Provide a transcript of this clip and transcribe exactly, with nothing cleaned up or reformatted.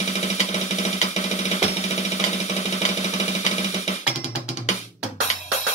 (no speech)